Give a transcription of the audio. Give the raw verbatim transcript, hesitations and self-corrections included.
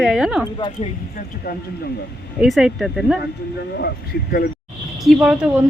জানো? আছে, এই দিকটা হচ্ছে কাঞ্চনজঙ্ঘা। এই সাইডটাতে না? কাঞ্চনজঙ্ঘা শীতকালে। কি বলতো বন্ধু।